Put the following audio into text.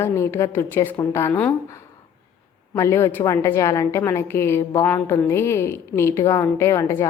నీట్గా తుడిచేసుకుంటాను. మళ్ళీ వచ్చి వంట చేయాలంటే మనకి బాగుంటుంది, నీట్గా ఉంటే వంట.